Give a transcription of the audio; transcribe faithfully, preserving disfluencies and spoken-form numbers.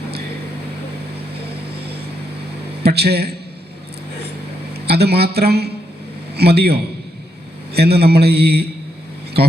പക്ഷേ അത് മാത്രം മതിയോ എന്ന് നമ്മൾ ഈ.